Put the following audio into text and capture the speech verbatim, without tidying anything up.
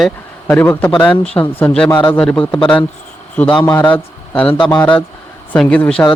हरिभक्तपरायण संजय महाराज, हरिभक्तपरायण सुधा महाराज, अनंता महाराज, संगीत विशारद.